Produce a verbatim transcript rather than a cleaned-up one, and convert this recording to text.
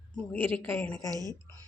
ಹೀರೆಕಾಯಿ ಎಣ್ಗಾಯಿ.